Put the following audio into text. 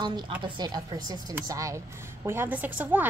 On the opposite of persistent side, we have the Six of Wands.